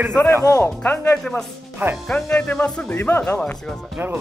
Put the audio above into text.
それも考えてます。はい。考えてますんで、今は我慢してください。なるほど。